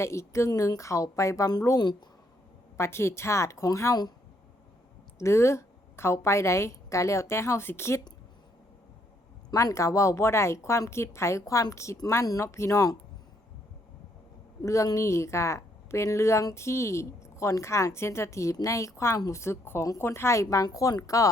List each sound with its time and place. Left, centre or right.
0.0 s a woman's voice: left
5.2 s a woman's voice: left
9.6 s a woman's voice: left
14.6 s a woman's voice: left